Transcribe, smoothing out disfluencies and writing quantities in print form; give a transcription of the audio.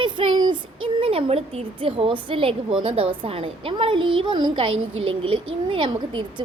Friends, ഇന്ന് നമ്മൾ തിരിച്ച് ഹോസ്റ്റലിലേക്ക് പോകുന്ന ദിവസമാണ്. നമ്മൾ ലീവൊന്നും കഴിഞ്ഞിട്ടില്ലെങ്കിൽ ഇന്ന് നമുക്ക് തിരിച്ച്.